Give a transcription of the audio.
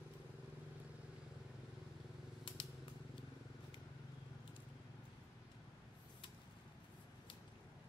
(no speech)